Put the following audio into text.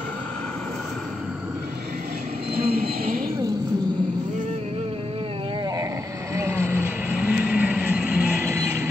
Come play with me. Come play with me.